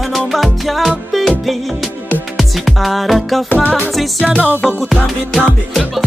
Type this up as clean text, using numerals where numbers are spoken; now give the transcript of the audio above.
Anao mba tia baby, tsy araka fa tsisy anaovako tambitamby.